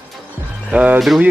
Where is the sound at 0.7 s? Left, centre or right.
Right.